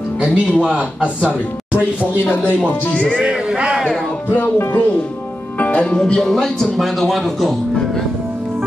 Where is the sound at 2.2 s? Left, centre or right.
Left.